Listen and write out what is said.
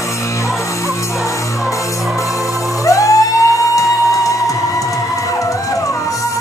(no speech)